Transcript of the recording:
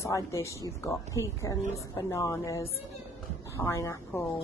Side dish, you've got pecans, bananas, pineapple.